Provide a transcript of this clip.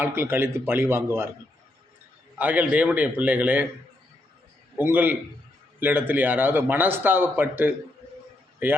நாட்கள் கழித்து பழி வாங்குவார்கள். ஆகையால் தேவனுடைய பிள்ளைகளே, உங்களிடத்தில் யாராவது மனஸ்தாபப்பட்டு, ஐயா.